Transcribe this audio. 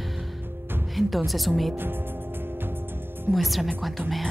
Entonces, Umit, muéstrame cuánto me